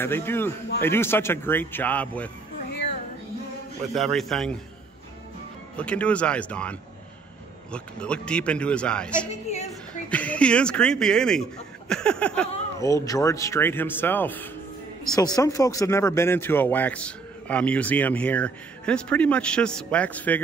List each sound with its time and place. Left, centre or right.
0.0 s speech: centre
3.9 s speech: centre
5.8 s speech: centre